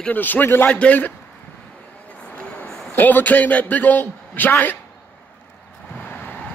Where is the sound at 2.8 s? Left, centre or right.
Left.